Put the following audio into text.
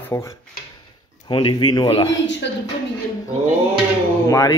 Foc. Unde-i vinul ăla? Vine aici după mine. Oh.